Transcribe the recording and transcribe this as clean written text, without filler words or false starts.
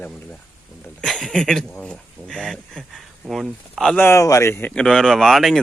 അതാ പറയ്, ഇങ്ങോട്ട് വാ, ഇങ്ങോട്ട് വാ. വാടെങ്കി.